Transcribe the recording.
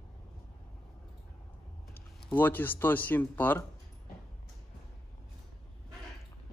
В лоті 107 пар.